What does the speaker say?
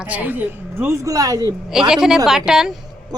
আচ্ছা, এই যে ব্লুজগুলো, এই যে এখানে বাটন।